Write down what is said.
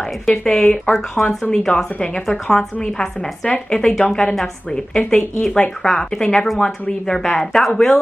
If they are constantly gossiping, if they're constantly pessimistic, if they don't get enough sleep, if they eat like crap, if they never want to leave their bed, that will